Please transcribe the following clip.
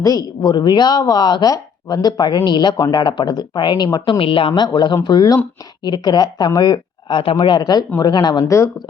ஒரு விழாவாக வந்து பழனியில் கொண்டாடப்படுது. பழனி மட்டும் இல்லாமல் உலகம் ஃபுல்லும் இருக்கிற தமிழர்கள் முருகனை வந்து.